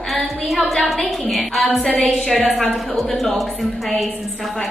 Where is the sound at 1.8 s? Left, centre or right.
Left.